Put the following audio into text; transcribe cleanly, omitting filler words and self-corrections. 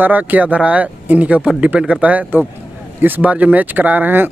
सारा क्या धरा है इन्हीं के ऊपर डिपेंड करता है। तो इस बार जो मैच करा रहे हैं।